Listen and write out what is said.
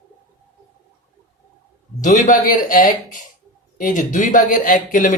2 ভাগের 1, এই যে 2 ভাগের 1 কিলোমিটার।